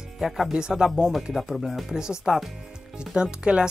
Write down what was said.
É a cabeça da bomba que dá problema, é o pressostato. De tanto que ela é